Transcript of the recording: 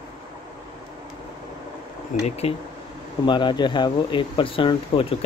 देखें हमारा जो है वो 1% हो चुका।